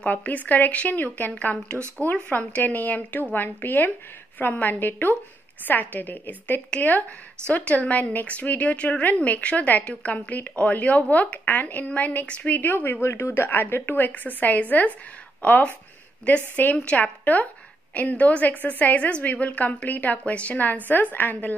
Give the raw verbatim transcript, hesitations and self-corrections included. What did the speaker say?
Copies correction, you can come to school from ten A M to one P M from Monday to Saturday. Is that clear? So till my next video, children, make sure that you complete all your work, and in my next video we will do the other two exercises of this same chapter. In those exercises we will complete our question answers and the